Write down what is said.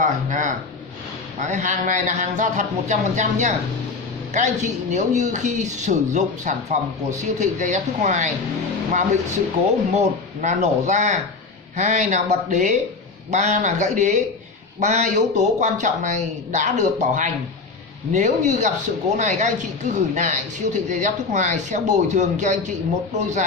Rồi nè. Đấy, hàng này là hàng da thật 100% nhá. Các anh chị nếu như khi sử dụng sản phẩm của siêu thị giày dép Thức Hoài mà bị sự cố, một là nổ ra, hai là bật đế, ba là gãy đế. Ba yếu tố quan trọng này đã được bảo hành. Nếu như gặp sự cố này các anh chị cứ gửi lại, siêu thị giày dép Thức Hoài sẽ bồi thường cho anh chị một đôi giày.